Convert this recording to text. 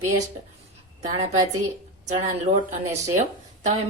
Paste, ધાણાભાજી, ચણાનો લોટ અને સેવ. તમે.